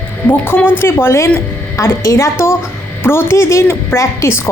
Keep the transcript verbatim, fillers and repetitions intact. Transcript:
মুখ্যমন্ত্রী বলেন, আর এরা তো প্রতিদিন প্র্যাকটিস।